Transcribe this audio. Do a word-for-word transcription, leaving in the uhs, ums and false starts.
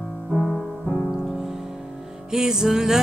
He's a